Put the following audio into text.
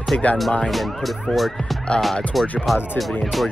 Take that in mind and put it forward towards your positivity and towards